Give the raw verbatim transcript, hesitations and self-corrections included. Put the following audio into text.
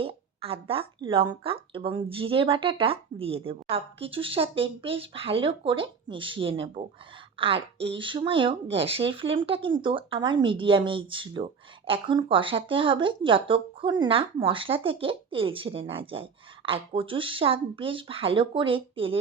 আদা, লঙ্কা এবং জিরে বাটাটা দিয়ে দেবো। সব কিছুর সাথে বেশ ভালো করে মিশিয়ে নেব। আর এই সময়েও গ্যাসের ফ্লেমটা কিন্তু আমার মিডিয়ামেই ছিল। এখন কষাতে হবে যতক্ষণ না মশলা থেকে তেল ছেড়ে না যায়। আর কচুর শাক বেশ ভালো করে তেলের।